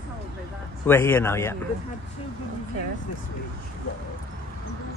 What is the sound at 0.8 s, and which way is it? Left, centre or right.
Speech, centre.